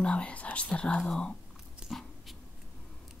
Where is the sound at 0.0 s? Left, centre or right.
Left.